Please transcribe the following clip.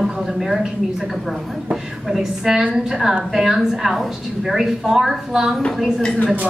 Called American Music Abroad, where they send bands out to very far-flung places in the globe.